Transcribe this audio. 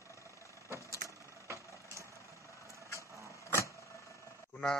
Kuna.